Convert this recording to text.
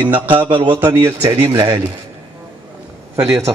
النقابة الوطنية للتعليم العالي. فليتفضل.